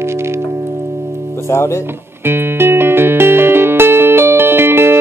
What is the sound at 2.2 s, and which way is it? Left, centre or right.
Music, right.